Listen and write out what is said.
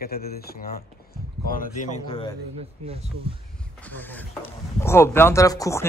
Ketadi shunga. Qoni deming qo'yadi. Xo'p, bu yon taraf кухня.